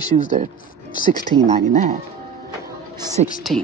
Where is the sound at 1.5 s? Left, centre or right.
Right.